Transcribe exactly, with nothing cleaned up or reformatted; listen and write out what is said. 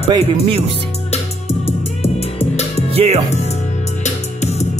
Baby music. Yeah.